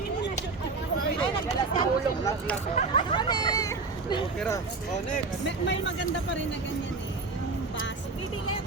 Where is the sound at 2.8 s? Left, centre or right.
Left.